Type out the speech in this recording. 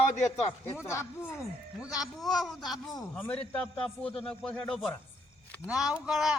દેતો. હું તાપું, હું તાપું, હું તાપું. અમેરી તાપ તાપવું તો નક પછી હેડો પરા. ના, આવું કરે.